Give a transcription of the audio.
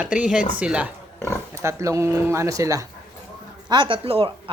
Three heads sila. Tatlong ano sila. Ah, tatlo or